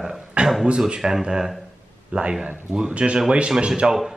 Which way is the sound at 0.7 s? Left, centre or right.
Right.